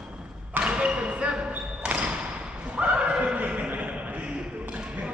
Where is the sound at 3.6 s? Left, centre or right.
Right.